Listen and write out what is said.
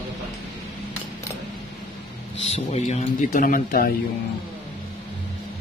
So, ayan. Dito naman tayo.